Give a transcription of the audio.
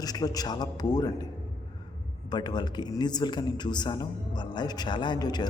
దృష్టిలో చాలా పూర్ అండి. బట్ వాళ్ళకి ఇండివిజువల్గా నేను చూశాను, వాళ్ళ లైఫ్ చాలా ఎంజాయ్ చేస్తారు.